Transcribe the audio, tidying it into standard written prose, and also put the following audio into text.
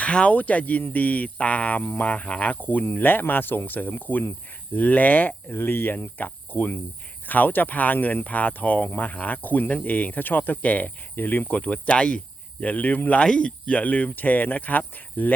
เขาจะยินดีตามมาหาคุณและมาส่งเสริมคุณ และเรียนกับคุณ เขาจะพาเงินพาทองมาหาคุณนั่นเอง ถ้าชอบเถ้าแก่ อย่าลืมกดหัวใจ อย่าลืมไลค์อย่าลืมแชร์นะครับ